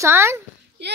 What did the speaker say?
Son?